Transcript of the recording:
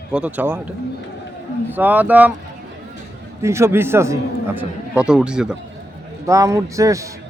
কত চাওয়া এটা? চা দাম 320 আছে। আচ্ছা, কত উঠেছে দাম? দাম উঠছে।